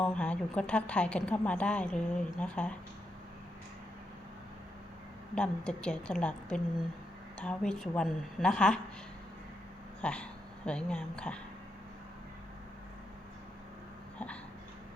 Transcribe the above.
องหาอยู่ก็ทักทายกันเข้ามาได้เลยนะคะ ดำจะแกะสลักเป็นท้าวเวสสุวรรณนะคะ ค่ะ สวยงามค่ะ